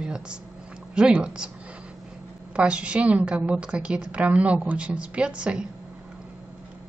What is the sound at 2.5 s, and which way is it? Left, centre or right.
Speech, centre.